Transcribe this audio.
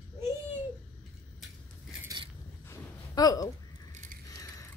Uh-oh.